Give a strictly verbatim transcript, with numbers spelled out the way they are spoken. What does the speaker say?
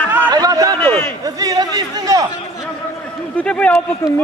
Hai luat apă! Răzvi, Răzvi, stânga! Du-te, băi, iau apă când nu.